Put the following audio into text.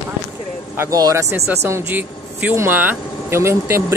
Ai, credo. Agora, a sensação de filmar e ao mesmo tempo